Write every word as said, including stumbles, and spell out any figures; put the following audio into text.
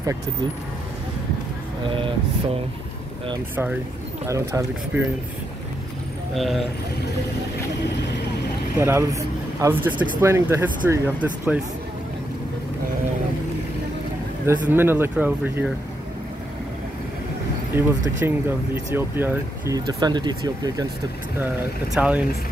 Respectively. Uh, so I'm sorry, I don't have experience. Uh, but I was I was just explaining the history of this place. Uh, this is Menelik over here. He was the king of Ethiopia. He defended Ethiopia against the uh, Italians.